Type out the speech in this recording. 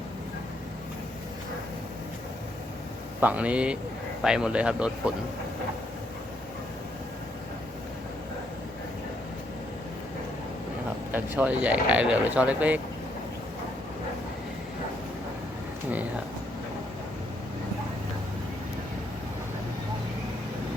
ฝั่งนี้ไปหมดเลยครับโดนฝน นะครับจากช่อใหญ่ๆกลายเหลือเป็นช่อเล็กๆ นี่ครับ